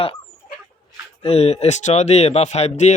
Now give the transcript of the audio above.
Straw দিয়ে বা pipe দিয়ে।